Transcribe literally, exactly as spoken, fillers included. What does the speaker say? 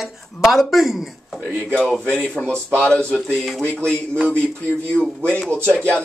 Bada bing! There you go, Vinny from La Spata's with the weekly movie preview. Vinny will check you out.